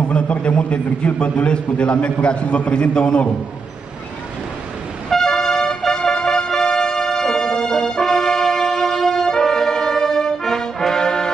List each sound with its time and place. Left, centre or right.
0.1 s a man's voice: left
5.1 s vehicle: centre
5.5 s music: centre
6.0 s music: left
6.5 s music: left
7.8 s brass instrument: left
8.1 s music: centre
9.6 s brass instrument: centre
10.4 s trombone: centre